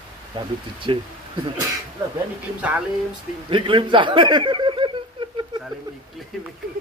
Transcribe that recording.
Dangdut DJ. Lah ben Iklim Salim, Sting. Iklim Salim. Salim Iklim.